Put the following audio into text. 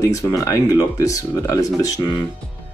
Allerdings, wenn man eingeloggt ist, wird alles ein bisschen